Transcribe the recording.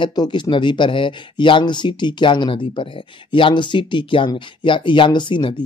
तो किस नदी पर है? यांगसी टीक्यांग नदी पर है। यांगसी टीक्यांग या यांगसी नदी।